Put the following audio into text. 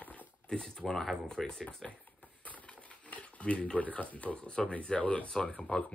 This is the one I have on 360. Really enjoyed the custom toys. Got so many Zelda, Sonic and Pokemon.